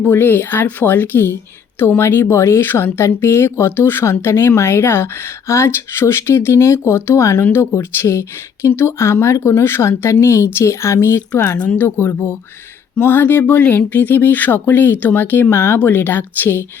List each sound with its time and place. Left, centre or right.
0.1 s speech: left
11.5 s speech: left